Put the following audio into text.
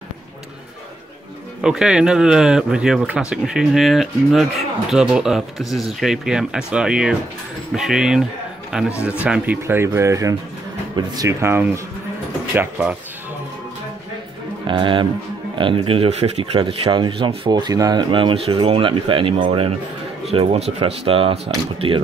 Okay, another video of a classic machine here, Nudge Double Up. This is a JPM SRU machine, and this is a 10p play version with a £2 jackpot. And we're going to do a 50 credit challenge. It's on 49 at the moment, so it won't let me put any more in. So once I press start, I can put the